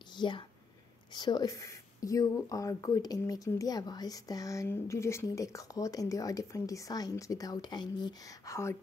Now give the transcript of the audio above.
Yeah, so if you are good in making DIYs, then you just need a cloth, and there are different designs without any hard.